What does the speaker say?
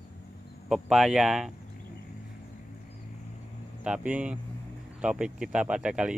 pepaya. Tapi topik kita pada kali